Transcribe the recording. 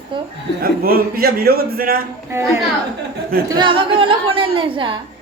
পিসা ভিডিও করতেছে না। তুমি আমাকে বলো ফোনের নেশা।